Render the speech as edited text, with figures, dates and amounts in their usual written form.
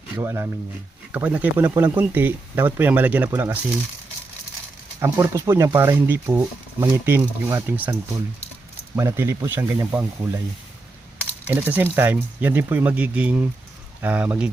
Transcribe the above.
Gawa namin yan. Kapag nakaipon na po ng kunti, dapat po yan malagyan na po ng asin. Ang purpose po niya para hindi po mangitim yung ating santol. Manatili po siyang ganyan po ang kulay. And at the same time, yan din po yung magiging